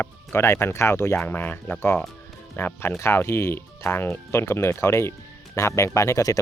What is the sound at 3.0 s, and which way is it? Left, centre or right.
Speech, left.